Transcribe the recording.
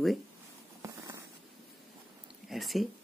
हुए ऐसे।